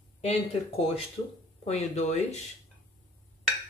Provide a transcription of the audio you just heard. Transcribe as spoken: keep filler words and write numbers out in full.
Entrecosto, ponho dois.